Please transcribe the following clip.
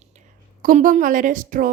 കുംഭം വളരെ സ്ട്രോങ്.